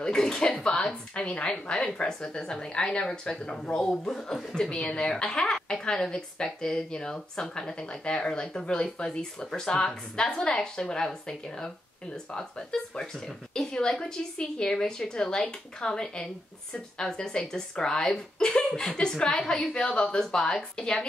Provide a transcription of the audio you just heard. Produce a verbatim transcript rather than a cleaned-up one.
Really good gift box. I mean, I'm, I'm impressed with this. I'm like, I never expected a robe to be in there. A hat, I kind of expected, you know, some kind of thing like that, or like the really fuzzy slipper socks. That's what I actually, what I was thinking of in this box, but this works too. If you like what you see here, make sure to like, comment, and sub I was gonna say describe. Describe how you feel about this box. If you have any